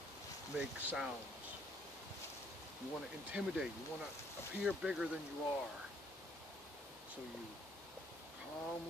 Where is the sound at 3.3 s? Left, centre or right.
Centre.